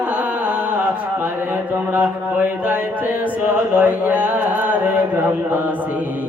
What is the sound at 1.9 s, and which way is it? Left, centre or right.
Mantra, right.